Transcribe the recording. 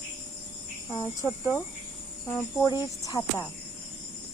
ছোট্ট পরীর ছাতা।